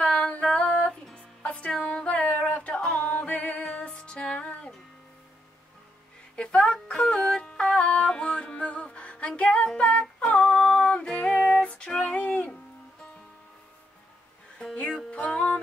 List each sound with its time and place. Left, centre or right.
0.0 s female singing: centre
1.1 s music: centre
6.3 s music: centre
9.4 s female singing: centre
10.3 s music: centre
14.6 s music: centre